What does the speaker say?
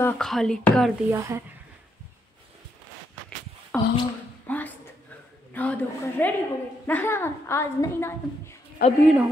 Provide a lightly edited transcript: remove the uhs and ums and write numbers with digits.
खाली कर दिया है और मस्त नहा धोकर रेडी हो गए। नहा आज नहीं नहाए, अभी।